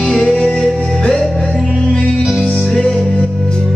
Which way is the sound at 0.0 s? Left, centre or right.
Centre.